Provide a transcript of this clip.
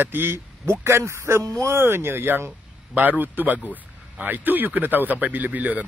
Hati, bukan semuanya yang baru tu bagus. Ha, itu you kena tahu sampai bila-bila.